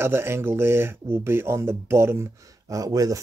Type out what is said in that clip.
Other angle there will be on the bottom where the